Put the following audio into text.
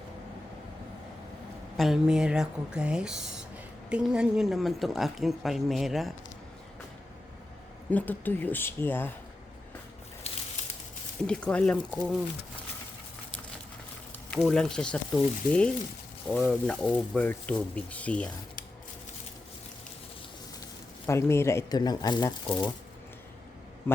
Palmera ko, guys. Tingnan nyo naman tong aking palmera. Natutuyo siya. Hindi ko alam kung kulang siya sa tubig or na-over tubig siya. Palmera ito ng anak ko.